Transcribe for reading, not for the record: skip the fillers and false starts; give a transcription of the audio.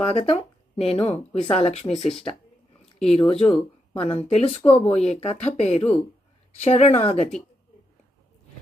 స్వాగతం. నేను విశాలక్ష్మి శిష్ట. ఈరోజు మనం తెలుసుకోబోయే కథ పేరు శరణాగతి.